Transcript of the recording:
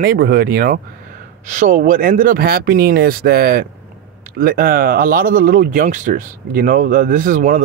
Neighborhood, you know. So what ended up happening is that a lot of the little youngsters, you know, this is one of